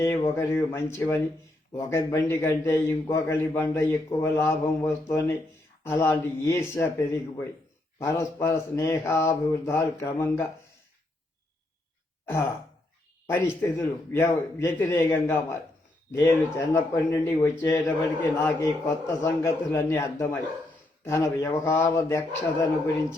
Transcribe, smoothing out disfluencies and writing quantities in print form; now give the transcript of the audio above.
ఒకరికి మంచివని, ఒకరి బండి కంటే ఇంకొకరి బండ ఎక్కువ లాభం వస్తుంది, అలాంటి ఈర్ష్య పెరిగిపోయి పరస్పర స్నేహాభివృద్ధాలు క్రమంగా పరిస్థితులు వ్యతిరేకంగా మారి. నేను చిన్నప్పటి నుండి వచ్చేటప్పటికి నాకు ఈ కొత్త సంగతులన్నీ అర్థమై తన వ్యవహార దక్షతను గురించి.